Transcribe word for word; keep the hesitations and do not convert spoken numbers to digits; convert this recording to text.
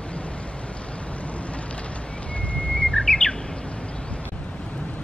(no speech)